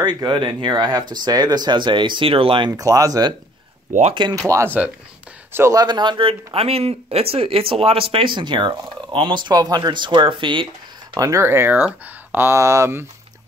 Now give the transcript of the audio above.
Very good in here, I have to say. This has a cedar-lined closet, walk-in closet. So 1,100, I mean, it's a lot of space in here. Almost 1,200 square feet under air.